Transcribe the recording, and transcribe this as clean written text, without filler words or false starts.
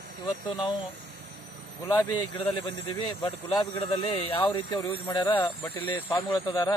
ಇವತ್ತು ನಾವು ಗುಲಾಬಿ ಗಿಡದಲ್ಲಿ ಬಂದಿದ್ದೀವಿ. ಬಟ್ ಗುಲಾಬಿ ಗಿಡದಲ್ಲಿ ಯಾವ ರೀತಿ ಅವ್ರು ಯೂಸ್ ಮಾಡ್ಯಾರ, ಬಟ್ ಇಲ್ಲಿ ಸ್ವಾಮಿಗಳು ಹತ್ತದಾರ.